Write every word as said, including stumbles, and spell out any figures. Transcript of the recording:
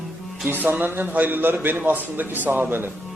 İnsanların en hayırlıları benim asrımdaki sahabeler.